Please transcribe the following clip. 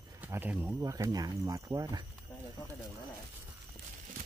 Ở đây mũi quá cả nhà, mệt quá nè. Đây có cái đường nữa nè.